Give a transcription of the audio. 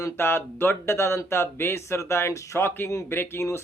ದೊಡ್ಡದಾದಂತ ಬೇಸರದ and shocking breaking news.